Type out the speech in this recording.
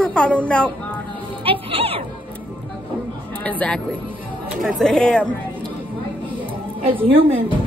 I don't know. It's ham. Exactly. It's a ham. It's human.